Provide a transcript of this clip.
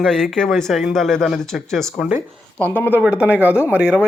EKYC అయిందా లేదా అనేది చెక్ చేసుకోండి. 19వ విడతనే కాదు, మరి 20.